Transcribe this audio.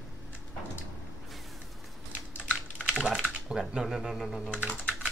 Oh god. Oh god. No, no, no, no, no, no, no.